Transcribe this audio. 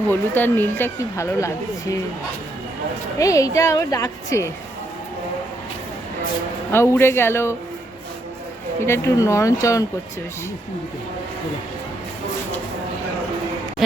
হলুদ আর নীলটা কি ভালো লাগছে। এই এইটা আবার ডাকছে, আর উড়ে গেল। এটা একটু নড়নচড়ন করছে বেশি।